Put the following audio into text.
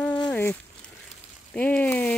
Bé.